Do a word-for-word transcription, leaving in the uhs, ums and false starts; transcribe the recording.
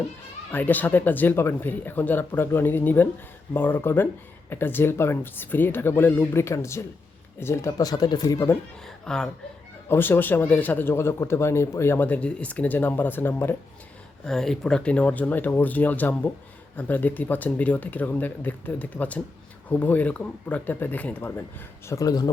আর এটার সাথে একটা জেল পাবেন ফ্রি। এখন যারা প্রোডাক্টগুলো নিয়ে নেবেন বা অর্ডার করবেন, একটা জেল পাবেন ফ্রি, এটাকে বলে লুব্রিক্যান্ট জেল। এই জেলটা আপনার সাথে এটা ফ্রি পাবেন। আর অবশ্যই অবশ্যই আমাদের সাথে যোগাযোগ করতে পারেন এই আমাদের স্ক্রিনে যে নাম্বার আছে নাম্বারে এই প্রোডাক্টটি নেওয়ার জন্য। এটা অরিজিনাল জাম্বো, আপনারা দেখতেই পাচ্ছেন ভিডিওতে কীরকম দেখতে দেখতে পাচ্ছেন, হুবহু এরকম প্রোডাক্টটি আপনি দেখে নিতে পারবেন। সকলে ধন্যবাদ।